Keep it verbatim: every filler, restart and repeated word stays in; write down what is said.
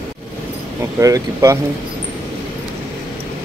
Vamos a ver el equipaje.